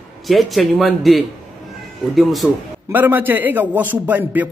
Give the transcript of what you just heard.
Cɛ cɛɲuman den, o denmuso. N balimacɛ, e ka wasoba in bɛɛ.